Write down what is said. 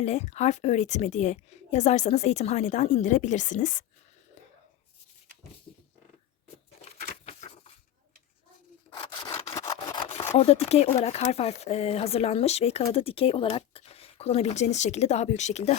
Harf öğretimi diye yazarsanız eğitimhaneden indirebilirsiniz. Orada dikey olarak harf harf hazırlanmış ve kağıdı dikey olarak kullanabileceğiniz şekilde daha büyük şekilde.